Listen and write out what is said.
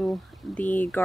The